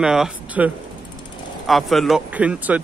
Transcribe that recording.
I have to have a look into